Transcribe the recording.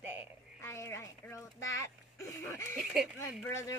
There. I wrote that. My brother.